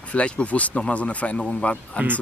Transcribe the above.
Vielleicht bewusst nochmal so eine Veränderung war.